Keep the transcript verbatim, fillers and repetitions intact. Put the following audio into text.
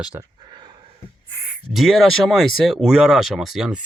Diğer aşama ise uyarı aşaması. Yani.